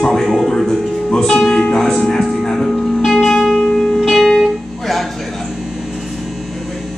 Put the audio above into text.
Probably older than most of the guys in Nasty Habit. Oh yeah, I can say that.